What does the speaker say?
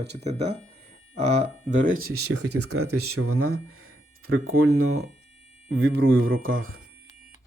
Бачите, да? А до речі, ще хотів сказати, що вона прикольно вібрує в руках.